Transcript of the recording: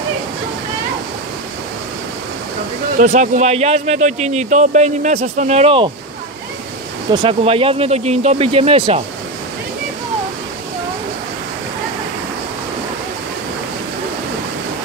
Το σακουβαγιάς με το κινητό μπαίνει μέσα στο νερό. Το σακουβαγιάς με το κινητό μπήκε μέσα.